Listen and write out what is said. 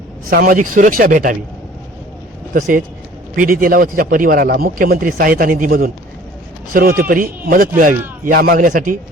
सामाजिक सुरक्षा भेटावी, तसेच पीडितेला व तिच्या परिवाराला मुख्यमंत्री सहायता निधीमधून सर्वतोपरी मदत मिळावी या मागण्यासाठी.